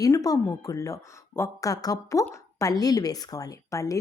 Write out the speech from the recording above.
ఇనుప మూకుల్లో 1 కప్పు పల్లీలు వేసుకోవాలి. పల్లీలు.